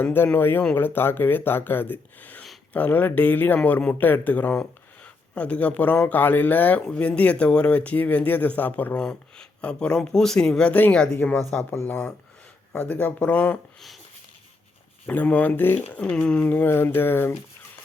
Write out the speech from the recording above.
எந்த நோயும் உங்களை தாக்கவே தாக்காது. அதனால் டெய்லி நம்ம ஒரு முட்டை எடுத்துக்கிறோம். அதுக்கப்புறம் காலையில் வெந்தயத்தை ஊற வச்சு வெந்தயத்தை சாப்பிட்றோம். அப்புறம் பூசணி விதைங்க அதிகமாக சாப்பிட்லாம். அதுக்கப்புறம் நம்ம வந்து இந்த.